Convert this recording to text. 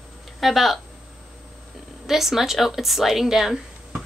About this much. Oh, it's sliding down.